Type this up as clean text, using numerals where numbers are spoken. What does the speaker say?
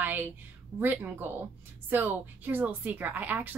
My written goal. So here's a little secret.